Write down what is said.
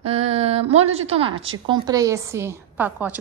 Molho de tomate, comprei esse pacote.